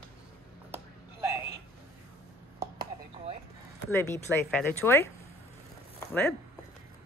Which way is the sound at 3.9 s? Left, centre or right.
Centre.